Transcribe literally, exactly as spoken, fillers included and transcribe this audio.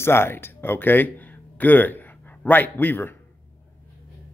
Side, okay? Good. Right, Weaver.